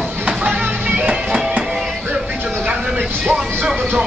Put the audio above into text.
They'll feature the dynamic Swan Silvertone.